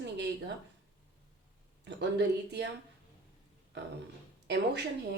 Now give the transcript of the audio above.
ಈಗ ಒಂದು ರೀತಿಯ ಎಮೋಷನ್.